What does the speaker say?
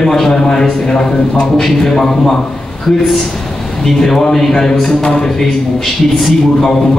Cea mai mare este că dacă mă apuc și întreb acum câți dintre oamenii care vă sunt fani pe Facebook știți sigur că au cumpărat.